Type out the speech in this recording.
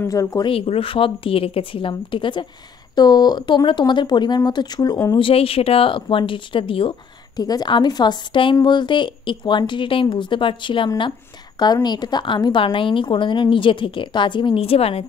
জল করে এগুলো সব দিয়ে রেখেছিলাম, ঠিক আছে। তো তোমরা তোমাদের পরিমাণ মতো চুল অনুযায়ী সেটা কোয়ান্টিটিটা দিও, ঠিক আছে। আমি ফার্স্ট টাইম বলতে এই কোয়ান্টিটিটা আমি বুঝতে পারছিলাম না, কারণ এটা তো আমি বানাইনি কোনোদিনও নিজে থেকে, তো আজকে আমি নিজে বানাচ্ছি।